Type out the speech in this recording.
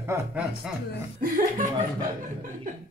It's true.